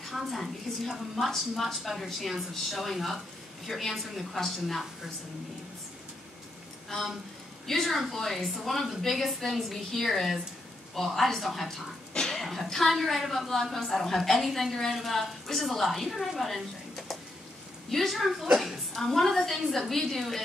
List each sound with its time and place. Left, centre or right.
0.0 s a woman's voice: centre
7.6 s a woman's voice: centre
12.1 s a sound: centre
12.4 s a woman's voice: centre